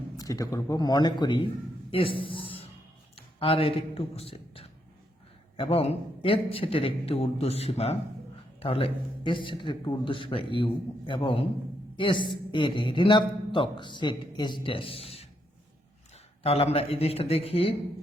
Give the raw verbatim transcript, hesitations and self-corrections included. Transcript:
যেটা করব, মনে করি এস আর এর একটি উপসেট এবং এস সেটের একটি ঊর্ধ্বসীমা। তাহলে এস সেটের একটি ঊর্ধ্বসীমা ইউ এবং এস এর ঋণাত্মক set S dash. তাহলে আমরা এই জিনিসটা দেখি।